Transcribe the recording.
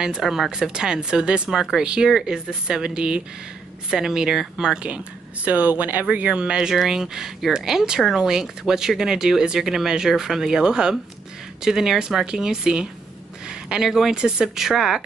Are marks of 10. So this mark right here is the 70 centimeter marking. So whenever you're measuring your internal length, what you're going to do is you're going to measure from the yellow hub to the nearest marking you see, and you're going to subtract.